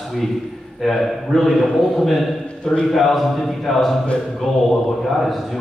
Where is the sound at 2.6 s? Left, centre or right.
Centre.